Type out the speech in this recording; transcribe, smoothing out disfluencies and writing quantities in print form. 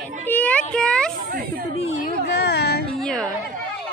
Iya, guys. Itu video, guys. Iya.